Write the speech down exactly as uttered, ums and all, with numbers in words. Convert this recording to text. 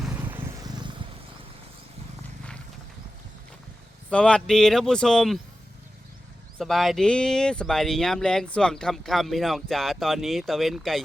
สวัสดีท่านผู้ชม สบายดีสบายดียามแรงส่วงคำคำพี่น้องจ๋าตอนนี้ตะเวนไก่